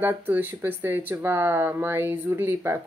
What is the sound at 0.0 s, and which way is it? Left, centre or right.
A woman's voice, right.